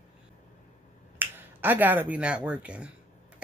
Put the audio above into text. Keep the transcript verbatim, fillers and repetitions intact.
I gotta be not working.